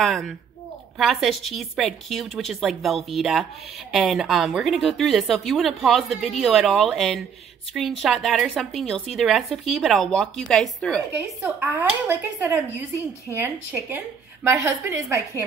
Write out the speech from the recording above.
Processed cheese spread cubed, which is like Velveeta. And we're gonna go through this. So if you wanna pause the video at all and screenshot that or something, you'll see the recipe, but I'll walk you guys through it. Okay, so like I said, I'm using canned chicken. My husband is my camera.